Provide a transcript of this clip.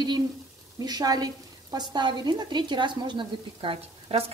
Перемешали, поставили. На третий раз можно выпекать.